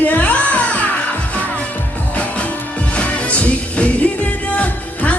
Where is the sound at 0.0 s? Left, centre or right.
Left.